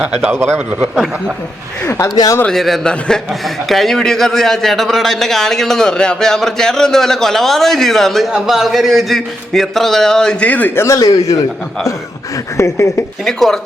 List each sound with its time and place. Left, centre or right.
0.8 s a man's voice: centre
1.8 s speech: left
2.0 s speech: left
2.5 s a man's voice: centre
2.8 s a man's voice: centre
3.4 s a man's voice: centre
10.4 s speech: left
10.8 s speech: left
12.5 s speech: left
13.2 s a man's voice: centre